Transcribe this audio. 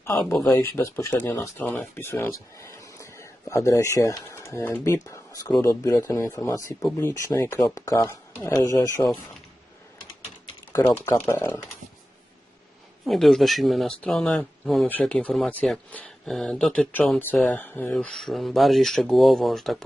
Albo wejść bezpośrednio na stronę, wpisując w adresie BIP, skrót od Biuletynu Informacji Publicznej, .rzeszow.pl. Gdy już weszliśmy na stronę, mamy wszelkie informacje dotyczące już bardziej szczegółowo, że tak